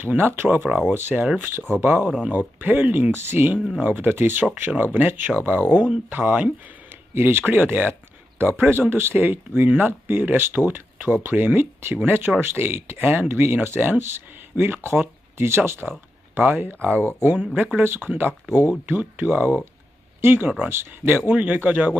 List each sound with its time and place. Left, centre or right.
0.0 s speech: right
0.4 s speech: right
17.3 s speech: right